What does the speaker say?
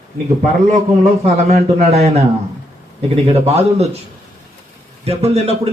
నీకు పరలోకంలో ఫలమే అంటున్నాడు ఆయన. ఇక్కడ బాధ ఉండొచ్చు, దెబ్బలు తిన్నప్పుడు.